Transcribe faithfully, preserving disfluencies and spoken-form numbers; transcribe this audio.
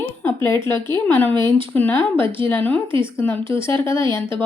ఆ ప్లేట్లోకి మనం వేయించుకున్న బజ్జీలను తీసుకుందాం. చూసారు కదా ఎంత.